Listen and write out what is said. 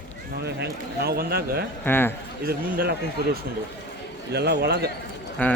ನಾವು ಹೆಂಗೆ ನಾವು ಬಂದಾಗ ಇದ್ರ ಮುಂದೆಲ್ಲ ಕುಂತು ಫೋಟೋ ಹೊಡ್ಸ್ಕೊಂಡ್ರು ಇಲ್ಲೆಲ್ಲ ಒಳಗೆ. ಹಾಂ.